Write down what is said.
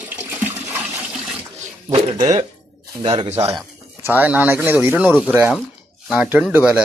விட்டுட்டு இந்த இருக்குது சாயம். சாயம் நான் நினைக்கிறேன் இது ஒரு 200 கிராம். நான் ரெண்டு வேலை.